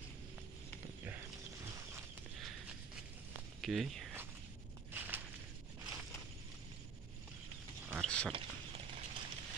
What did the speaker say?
Okay. Arsat.